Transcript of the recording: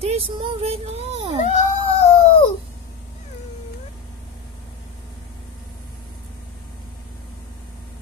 There's more red. Oh. No!